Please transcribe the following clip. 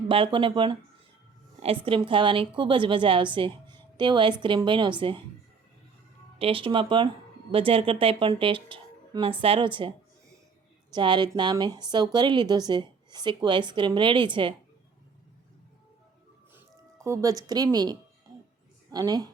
બાળકોને પણ આઈસ્ક્રીમ ખાવાની ખૂબ જ મજા આવશે તેવો આઈસ્ક્રીમ બન્યો છે. ટેસ્ટમાં પણ બજાર કરતાંય પણ ટેસ્ટમાં સારો છે. આ રીતના અમે સર્વ કરી લીધો છે. ચીકુ ice cream ready છે. ખૂબ જ ક્રીમી અને.